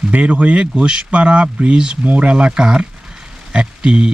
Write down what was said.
বের হয়ে ঘোষপাড়া ব্রিজ মোড় এলাকার একটি